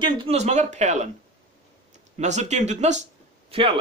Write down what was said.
کٔمۍ دیُتنس مگر؟ فعلن۔ نصب کٔمۍ دیُتنس؟ فعلن۔